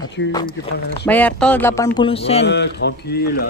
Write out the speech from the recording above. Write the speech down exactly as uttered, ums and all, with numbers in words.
Bayar tol delapan puluh sen. Ouais, tranquille.